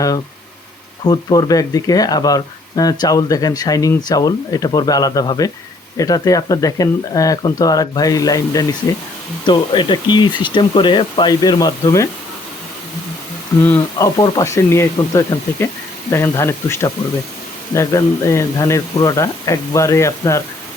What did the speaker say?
খুদ পড়বে একদিকে, আবার চাউল দেখেন শাইনিং চাউল, এটা পড়বে আলাদাভাবে। এটাতে আপনার দেখেন এখন তো আর এক ভাই লাইনটা নিছে, তো এটা কি সিস্টেম করে পাইপের মাধ্যমে অপর পাশে নিয়ে কিন্তু এখান থেকে দেখেন ধানের তুষটা পড়বে। দেখবেন ধানের পুরোটা একবারে আপনার।